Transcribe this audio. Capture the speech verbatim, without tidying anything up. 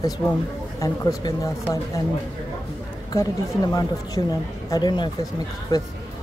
It's warm and crispy on the outside and got a decent amount of tuna. I don't know if it's mixed with.